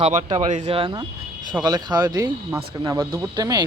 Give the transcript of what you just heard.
খাবারটা আবার এই জায়গায় না, সকালে খাওয়া দিই, মাঝখানে আবার দুপুর টাইমে।